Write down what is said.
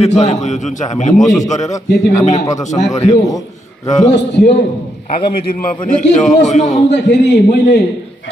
गरेको यो जुन चाहिँ हामीले महसुस गरेर हामीले प्रदर्शन गरेको हो र आगामी दिनमा पनि यो आउँदाखेरि मैले।